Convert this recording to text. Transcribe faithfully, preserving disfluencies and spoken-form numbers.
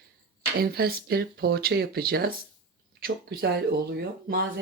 Enfes bir poğaça yapacağız. Çok güzel oluyor. Malzeme